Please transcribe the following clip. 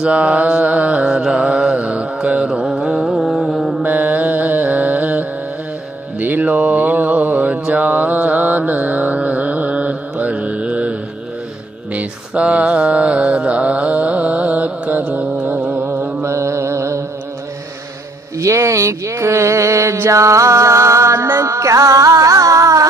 नज़ारा करूं मैं, दिलो जान पर निसारा करूं मैं। ये एक जान क्या।